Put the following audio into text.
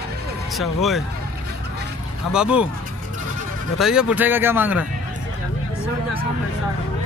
अच्छा वो है। हाँ बाबू बताइए पुट्ठे का क्या मांग रहा है?